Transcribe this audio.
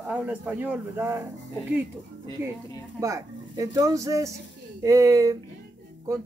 Habla español, ¿verdad? Poquito, poquito. Va. Entonces, con